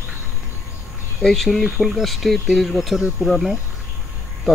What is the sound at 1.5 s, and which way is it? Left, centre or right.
Speech, centre.